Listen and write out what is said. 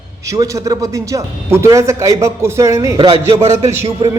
शिवछत्रपतींच्या पुतळ्याचा काही भाग कोसळल्याने राज्यभरातील शिवप्रेमी.